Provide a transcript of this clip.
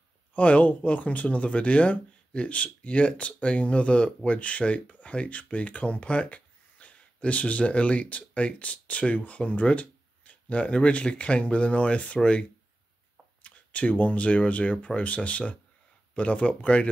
Hi all, welcome to another video. It's yet another wedge shape HB Compaq. This is the Elite 8200. Now it originally came with an i3 2100 processor, but I've upgraded